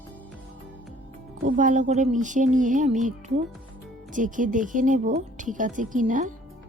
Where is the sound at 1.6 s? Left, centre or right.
Right.